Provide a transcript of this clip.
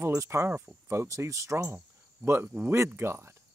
is powerful, folks. He's strong. But with God,